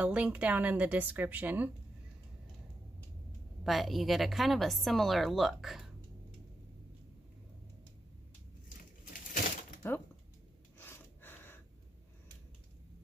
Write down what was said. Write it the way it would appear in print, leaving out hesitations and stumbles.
A link down in the description, but you get a kind of a similar look. Oh.